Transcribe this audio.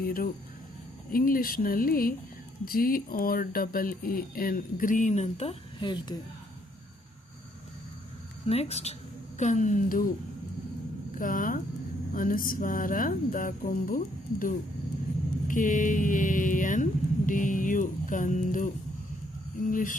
ಹಸಿರು. ಇಂಗ್ಲೀಷ್ನಲ್ಲಿ GREEN, green ಅಂತ ಹೇಳ್ತೀವಿ. ನೆಕ್ಸ್ಟ್ ಕಂದು. ಕ ಅನುಸ್ವಾರ ದ ಕೊಂಬು ದು, KANDU, ಕಂದು. ಇಂಗ್ಲೀಷ್.